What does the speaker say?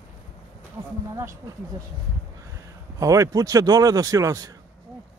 A smo na naš put izašli. A ovaj put će dole da silazi.